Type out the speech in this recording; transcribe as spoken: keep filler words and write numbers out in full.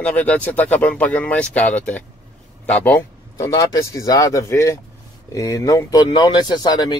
Na verdade você tá acabando pagando mais caro até, tá bom? Então dá uma pesquisada, vê. E não tô, não necessariamente.